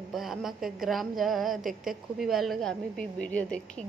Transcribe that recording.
আমাকে গ্রাম জায়গা দেখতে খুবই ভালো লাগে, আমি भी ভিডিও দেখি।